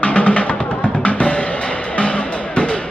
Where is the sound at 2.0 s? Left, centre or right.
Left.